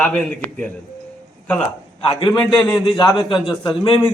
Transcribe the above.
Job ఎందుకు ఇప్పించలేదు కదా? అగ్రిమెంటే లేనిది జాబ్ ఎక్కడి నుంచి వస్తుంది? మేము.